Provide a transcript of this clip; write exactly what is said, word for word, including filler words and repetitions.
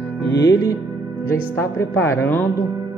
E ele já está preparando.